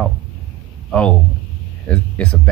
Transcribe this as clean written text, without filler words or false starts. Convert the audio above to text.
Oh, it's a